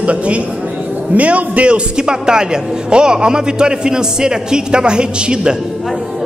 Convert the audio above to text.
Aqui. Meu Deus, que batalha! Ó, há uma vitória financeira aqui que estava retida.